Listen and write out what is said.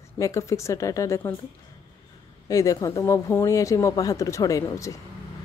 Makeup ଫିକ୍ସରଟା ଏଇଟା ଦେଖନ୍ତୁ। ଏଇ ଦେଖନ୍ତୁ, ମୋ ଭଉଣୀ ଏଠି ମୋ ହାତରୁ ଛଡ଼େଇ ନେଉଛି।